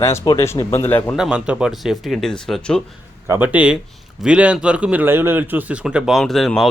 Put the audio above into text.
Transportation ఇబ్బంది లేకుండా మనతో పాటు సేఫ్టీగా ఇంటికి తీసుకెళ్ళచ్చు. కాబట్టి వీలైనంత వరకు మీరు లైవ్లో వెళ్ళి చూసి తీసుకుంటే బాగుంటుందని మా.